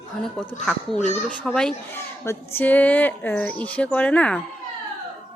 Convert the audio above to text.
ওখানে কত ঠাকুর, এগুলো সবাই হচ্ছে ইসে করে না।